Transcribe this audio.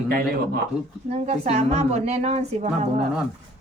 ใจเลยบ่พ่อ 1 กับ 3มาบนแน่นอนสิบ่ มา คะ บนแน่นอน